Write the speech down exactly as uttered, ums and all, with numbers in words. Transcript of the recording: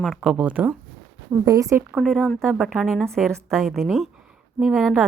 ಮಾಡ್ಕೋಬೋದು. ಬೇಯಿಸಿಟ್ಕೊಂಡಿರೋಂಥ ಬಟಾಣಿನ ಸೇರಿಸ್ತಾ ಇದ್ದೀನಿ. ನೀವೇನಾದರೂ.